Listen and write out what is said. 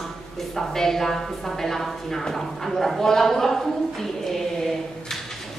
questa bella mattinata. Allora, buon lavoro a tutti e.